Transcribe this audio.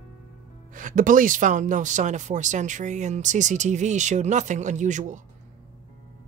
The police found no sign of forced entry, and CCTV showed nothing unusual.